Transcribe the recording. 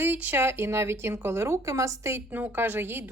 Обличчя і навіть інколи руки мастить. Ну, каже, їй.